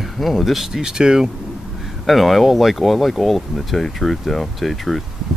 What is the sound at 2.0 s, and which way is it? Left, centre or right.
Speech, centre.